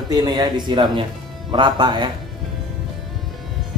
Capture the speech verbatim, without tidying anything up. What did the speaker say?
Ini ya disiramnya merata ya.